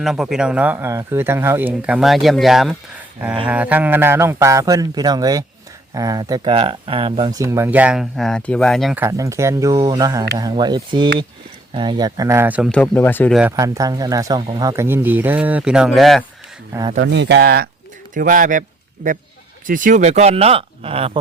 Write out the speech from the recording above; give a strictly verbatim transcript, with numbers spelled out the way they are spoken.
เนาะพ่อพี่น้องเนาะอ่าคือทางเฮาเองก็มาเยี่ยมยามอ่าหาทางนาน้องปลาเพิ่นพี่น้องเอ้ย อ่าแต่ก็อ่าบางสิ่งบางอย่างอ่าที่ว่ายังขาดยังแคลนอยู่เนาะหาถ้าหากว่า เอฟ ซี อ่าอยากอานาสมทบหรือว่าช่วยเหลือผ่านทางอานาช่องของเฮาก็ยินดีเด้อพี่น้องเด้ออ่าตอนนี้ก็ ถือว่าแบบแบบชิวๆไปก่อนเนาะอ่า